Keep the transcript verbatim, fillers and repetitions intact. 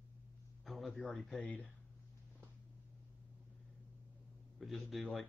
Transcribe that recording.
I don't know if you're already paid, but just do like